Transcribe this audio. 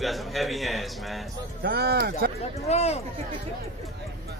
Got some heavy hands, man. Time. Second round.